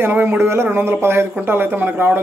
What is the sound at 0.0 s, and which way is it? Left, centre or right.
A man's voice, right.